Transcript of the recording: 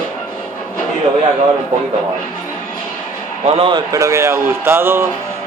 Y lo voy a acabar un poquito más. Bueno, espero que haya gustado.